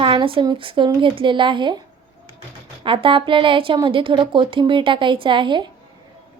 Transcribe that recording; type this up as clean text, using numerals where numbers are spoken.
छान असं मिक्स करून घेतलेलं आहे. आता आपल्याला याच्यामध्ये थोडं कोथिंबीर टाकायचं आहे.